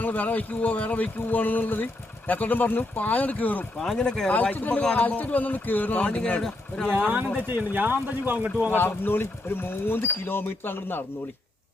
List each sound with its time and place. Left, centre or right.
0.0 s speech: left
3.8 s speech: centre
4.8 s speech: left
6.4 s speech: centre
7.0 s speech: right
8.7 s speech: left